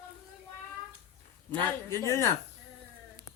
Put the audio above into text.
นะกินเยอะนะ